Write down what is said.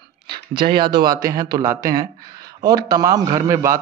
जय यादव आते हैं तो लाते हैं और तमाम घर में बात।